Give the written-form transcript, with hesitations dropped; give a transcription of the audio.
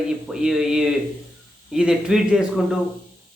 ఇది ట్వీట్ చేసుకుంటూ.